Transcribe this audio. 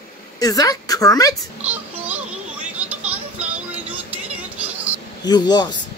Is that Kermit? Oh, we got the fire flower and you did it! You lost.